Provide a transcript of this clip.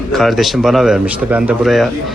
Kardeşim bana vermişti. Ben de buraya.